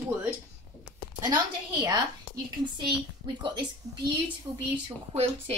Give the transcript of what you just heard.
Wood. And under here, you can see we've got this beautiful, beautiful quilted.